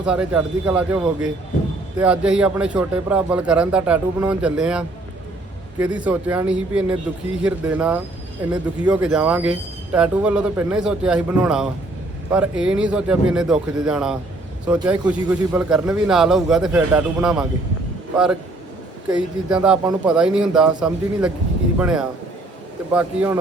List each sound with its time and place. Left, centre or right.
0.0 s speech: centre
19.1 s speech: centre